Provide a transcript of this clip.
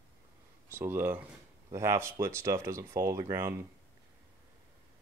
So the half split stuff doesn't fall to the ground.